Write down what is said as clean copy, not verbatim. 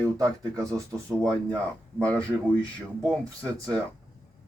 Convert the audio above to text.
Тактика застосування баражируючих бомб, все це.